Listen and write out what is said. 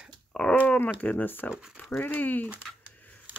Oh my goodness, so pretty.